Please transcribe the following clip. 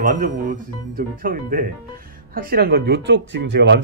만져보신 적이 처음인데 확실한 건 요쪽 지금 제가.